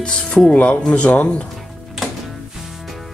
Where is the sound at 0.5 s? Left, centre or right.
Left.